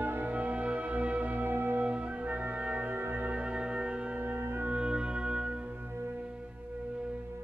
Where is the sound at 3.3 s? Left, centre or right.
Right.